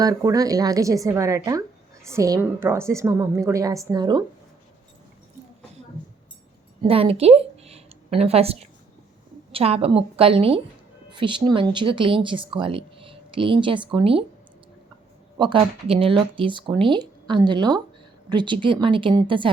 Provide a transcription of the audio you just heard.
గారు కూడా ఇలాగే చేసేవారట. సేమ్ ప్రాసెస్ మా మమ్మీ కూడా చేస్తున్నారు. దానికి మనం ఫస్ట్ చేప ముక్కల్ని, ఫిష్ని మంచిగా క్లీన్ చేసుకోవాలి. క్లీన్ చేసుకొని ఒక గిన్నెలోకి తీసుకొని అందులో రుచికి మనకి ఎంత.